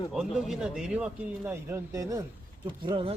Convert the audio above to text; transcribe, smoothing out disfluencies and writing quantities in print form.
언덕이나 내리막길이나 이런 데는 좀 불안하죠.